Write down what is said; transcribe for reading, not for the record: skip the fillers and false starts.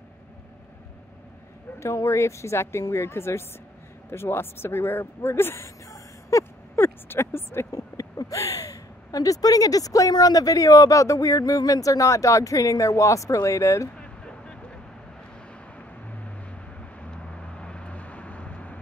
Don't worry if she's acting weird because there's wasps everywhere. We're just trying to stay away from. I'm just putting a disclaimer on the video about the weird movements are not dog training, they're wasp related.